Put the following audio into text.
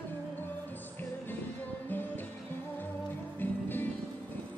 (no speech)